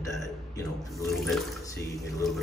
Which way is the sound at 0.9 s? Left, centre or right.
Centre.